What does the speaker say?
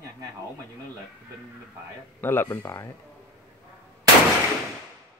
Nha, ngay hổ mà nhưng nó lệch bên bên phải á. Nó lệch bên phải.